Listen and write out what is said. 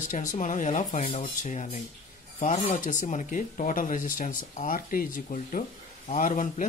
Resistance మనం ఎలా find out చేయాలి? ఫార్ములా వచ్చేసి మనకి total resistance RT is equal to R1 plus.